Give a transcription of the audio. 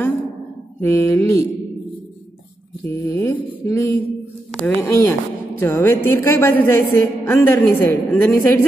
Rally, rally. હવે અહીંયા જો, હવે તીર કઈ બાજુ જાય છે? અંદરની સાઈડ, અંદરની સાઈડ.